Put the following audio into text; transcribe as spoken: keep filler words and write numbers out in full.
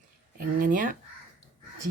എങ്ങനെയാണ്.